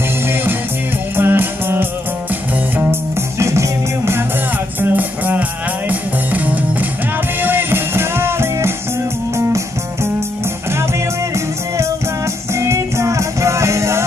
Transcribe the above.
To be with you, my love, to give you my dark surprise. I'll be with you, darling, soon. I'll be with you till the seeds are dried up.